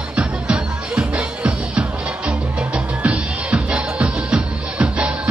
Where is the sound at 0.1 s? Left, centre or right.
Centre.